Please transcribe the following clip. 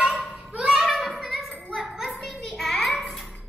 Was the S?